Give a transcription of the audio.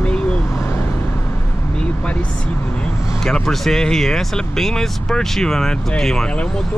Meio parecido, né? Porque ela, por ser RS, ela é bem mais esportiva, né? Do que uma... Ela é um motor.